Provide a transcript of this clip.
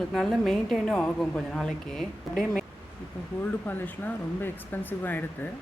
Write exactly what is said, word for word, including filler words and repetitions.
நல்லா மெயின்டைனும் ஆகும் கொஞ்ச நாளைக்கு அப்படியே. இப்போ கோல்டு பாலிஷ்லாம் ரொம்ப எக்ஸ்பென்சிவாக ஆகிடுது.